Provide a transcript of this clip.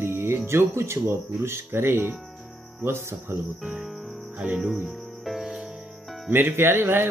लिए जो कुछ वह पुरुष करे वह सफल होता है। हालेलुया। मेरे प्यारे भाई।